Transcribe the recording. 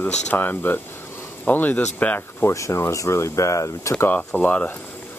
This time, but only this back portion was really bad. We took off a lot of